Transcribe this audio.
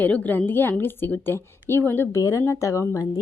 ಬೇರು ಗ್ರಂಥಿಗೆ ಅಂಗಡಿ ಸಿಗುತ್ತೆ. ಈ ಒಂದು ಬೇರನ್ನು ತಗೊಂಬಂದು.